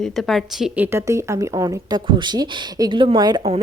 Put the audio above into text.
দিতে পারছি, এটাতেই আমি অনেকটা খুশি। এগুলো মায়ের অনেক।